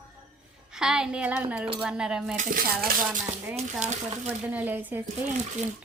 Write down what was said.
Hi అండి, ఎలా ఉన్నారు? బాగున్నారా? మేమైతే చాలా బాగున్నా అండి. ఇంకా పొద్దు పొద్దున్నే లేచేసి ఇంక.